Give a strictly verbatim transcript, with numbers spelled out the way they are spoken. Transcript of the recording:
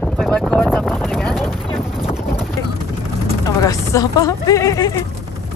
Wait, my card's up on it again. Oh my gosh, stop it.